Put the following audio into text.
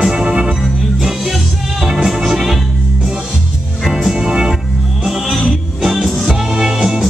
And give yourself a chance. Oh, you got soul.